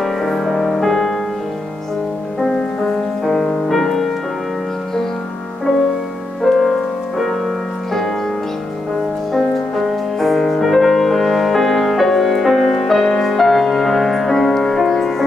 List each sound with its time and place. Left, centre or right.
0.0 s music: centre
2.4 s music: centre
3.6 s music: centre
6.4 s music: centre
9.3 s music: centre